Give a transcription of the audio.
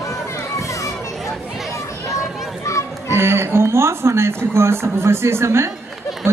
Ομόφωνα ευτυχώς αποφασίσαμε.